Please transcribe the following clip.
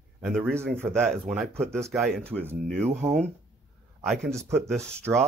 And the reasoning for that is when I put this guy into his new home, I can just put this straw